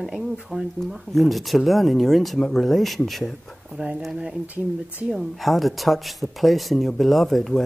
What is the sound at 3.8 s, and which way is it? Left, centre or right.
Speech, centre.